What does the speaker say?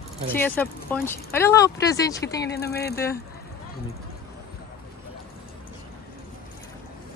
Tinha essa ponte. Olha lá o presente que tem ali no meio da... Bonito.